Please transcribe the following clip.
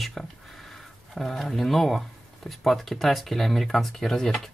Lenovo, то есть под китайские или американские розетки.